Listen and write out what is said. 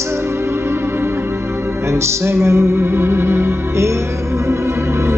And singing in.